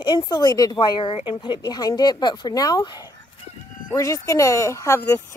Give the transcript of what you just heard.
insulated wire and put it behind it. But for now, we're just gonna have this